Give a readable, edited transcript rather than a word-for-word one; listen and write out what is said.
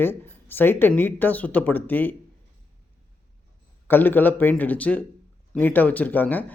சைட்டை நீட்டாக சுத்தப்படுத்தி கல்லுக்கெல்லாம் பெயிண்ட் அடித்து நீட்டாக வச்சுருக்காங்க.